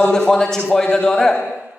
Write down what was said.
خانه چی فایده داره؟